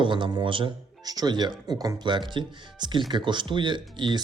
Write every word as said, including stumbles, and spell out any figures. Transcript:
Вона може, що є у комплекті, скільки коштує і.